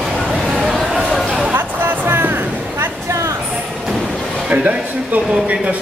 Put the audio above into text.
初川さん、かっちゃん。第1セットを統計いたし